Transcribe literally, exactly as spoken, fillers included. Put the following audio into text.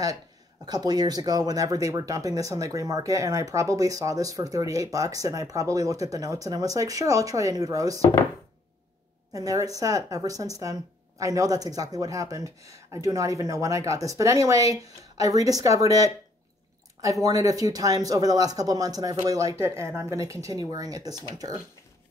A couple years ago whenever they were dumping this on the gray market, and I probably saw this for thirty-eight bucks, and I probably looked at the notes and I was like, sure, I'll try a nude rose. And there it sat ever since then. I know that's exactly what happened. I do not even know when I got this. But anyway, I rediscovered it. I've worn it a few times over the last couple of months and I've really liked it, and I'm gonna continue wearing it this winter.